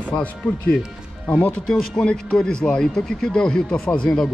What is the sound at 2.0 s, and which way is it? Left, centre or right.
Speech, left.